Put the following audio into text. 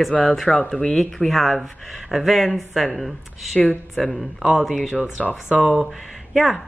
As well throughout the week. We have events and shoots and all the usual stuff. So yeah.